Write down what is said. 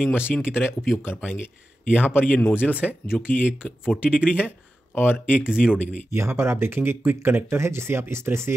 Machine की तरह उपयोग कर पाएंगे। यहाँ पर ये नोजल्स है जो कि एक 40 डिग्री है और एक 0 डिग्री। यहाँ पर आप देखेंगे क्विक कनेक्टर है जिसे आप इस तरह से